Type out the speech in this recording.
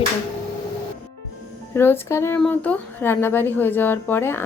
রোজকারের মতো রান্নাবাড়ি হয়ে যাওয়ার পরে।